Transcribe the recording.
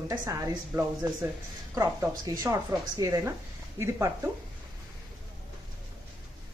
ఉంటాయి. Saris, blouses, crop టాప్స్కి, short ఫ్రాక్స్కి ఏదైనా. ఇది పట్టు.